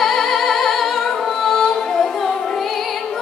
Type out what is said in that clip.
Over the rainbow.